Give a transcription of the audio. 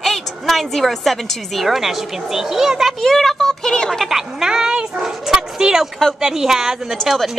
890720, and as you can see, he is a beautiful pittie. Look at that nice tuxedo coat that he has and the tail that